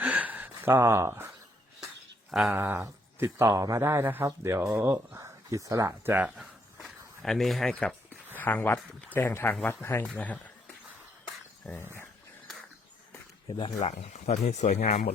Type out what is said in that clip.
ก็ ติดต่อมาได้นะครับ เดี๋ยวอิสระจะ อันนี้ให้กับทางวัดแจ้งทางวัดให้นะฮะ ด้านหลัง ตอนนี้สวยงามหมด